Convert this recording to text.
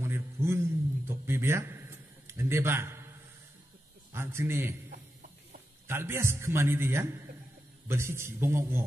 Pun tokbebea. Indiba an·chingni dal·bea skimanide ian bilsi 15 ong·o.